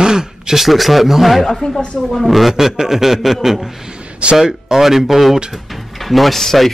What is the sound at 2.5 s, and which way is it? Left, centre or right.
A man's voice, centre.